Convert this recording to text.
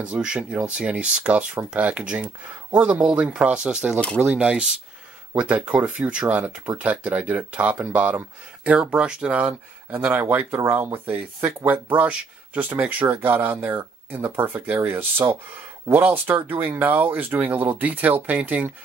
Translucent, you don't see any scuffs from packaging or the molding process. They look really nice with that coat of Future on it to protect it. I did it top and bottom, airbrushed it on, and then I wiped it around with a thick wet brush just to make sure it got on there in the perfect areas. So what I'll start doing now is doing a little detail painting.